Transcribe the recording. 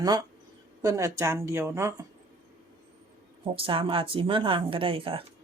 เนาะเพิ่นอาจารย์เดียวเนาะ63อาจสิมาล่างก็ได้ค่ะ